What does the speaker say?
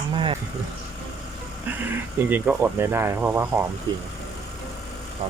มาก จริงๆก็อดไม่ได้เพราะว่าหอมจริง